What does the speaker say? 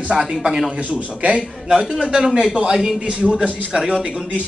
Sa ating Panginoong Jesus, okay? Now, itong nagtanong na ito ay hindi si Judas Iscariote, kundi si